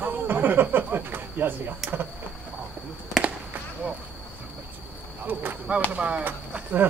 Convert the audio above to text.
ヤジが。はい、おしまい。